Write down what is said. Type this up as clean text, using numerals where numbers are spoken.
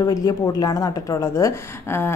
വലിയ പോട്ടിലാണ് നട്ടിട്ടുള്ളത്.